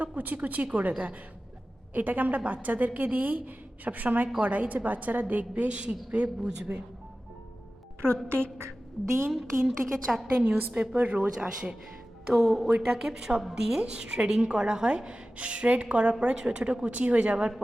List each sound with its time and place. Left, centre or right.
0.0 s a woman's voice: right
6.7 s speech: right
8.0 s speech: right
8.5 s a woman's voice: right
9.6 s a woman's voice: centre
10.3 s a woman's voice: right
11.3 s a woman's voice: centre
12.3 s a woman's voice: centre
12.9 s a woman's voice: centre